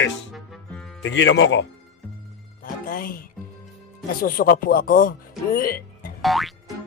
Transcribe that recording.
Tigilan mo ko. Tatay, nasusuka po ako.